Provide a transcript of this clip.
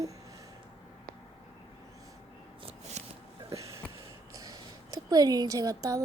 특별히 제가 따로.